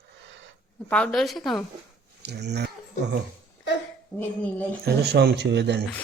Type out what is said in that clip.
Powder છે કાં? ના, ઓહો. વેદની લઈ. સોમ છે વેદાની.